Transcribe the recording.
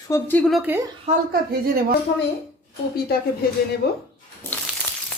সবজিগুলোকে হালকা ভেজে নেব। প্রথমে কপিটাকে ভেজে নেব।